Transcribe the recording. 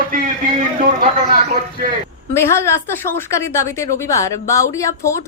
প্রতিদিন দুর্ঘটনা ঘটছে। বেহাল রাস্তা সংস্কারের দাবিতে রবিবার বাউরিয়া ফোর্ট।